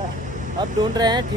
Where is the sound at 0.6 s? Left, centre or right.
Centre.